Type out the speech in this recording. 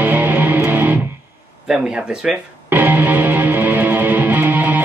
Then we have this riff.